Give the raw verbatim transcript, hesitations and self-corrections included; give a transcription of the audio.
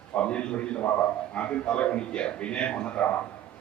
പന്നിയിൽ പഠിക്കുന്ന പാഠം, ആദ്യം തല കുനിക്കുക, വിനയം വന്നിട്ടാണ്.